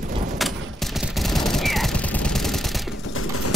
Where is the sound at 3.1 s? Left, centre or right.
Left.